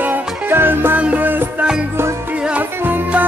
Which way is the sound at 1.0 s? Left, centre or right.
Centre.